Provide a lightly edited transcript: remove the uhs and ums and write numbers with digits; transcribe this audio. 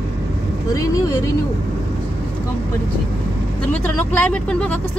Renew आहे, renew कंपनीची. तर मित्रांनो, क्लायमेट पण बघा कसलं.